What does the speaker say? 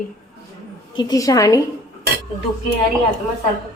किती शहाणी. दुखियारी आत्मासारखं.